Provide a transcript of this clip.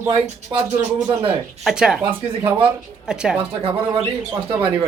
ভাই 5 জোড়া কবুতর নেয়। আচ্ছা। 5 কেজি খাবার। আচ্ছা। 5টা খাবারের বাটি, 5টা পানি বাটি।